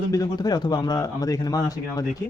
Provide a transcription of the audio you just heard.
বিয়োজন করতে পারি, অথবা আমরা আমাদের এখানে মান আসে কিনা আমরা দেখি।